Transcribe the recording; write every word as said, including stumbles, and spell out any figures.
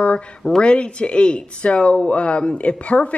Ready to eat. So um, perfect.